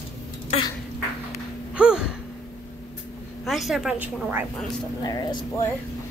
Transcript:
Whew. Why is there a bunch more white ones than there is blue?